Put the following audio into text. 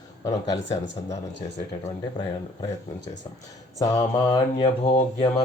మనం కలిసి అనుసంధానం చేసేటటువంటి ప్రయత్నం చేసాం. సామాన్య భోగ్యమ.